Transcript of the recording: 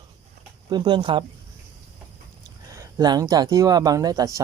เพื่อนๆครับ หลังจากที่ว่าบังได้ตัด